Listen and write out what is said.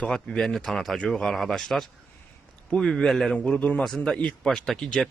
Tokat biberini tanıtacağız arkadaşlar. Bu biberlerin kurutulmasında ilk baştaki cep.